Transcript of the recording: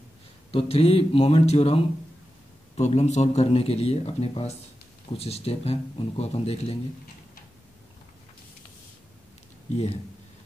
तो three moment theorem problem solve करने के लिए अपने पास कुछ स्टेप हैं, उनको अपन देख लेंगे। ये है।